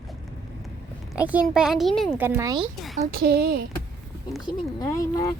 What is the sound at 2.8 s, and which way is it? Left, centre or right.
Speech, centre.